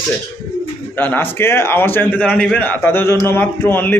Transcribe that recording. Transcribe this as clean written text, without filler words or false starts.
আজকে আমার চ্যানেলে যারা নেবেন তাদের জন্য মাত্র অনলি।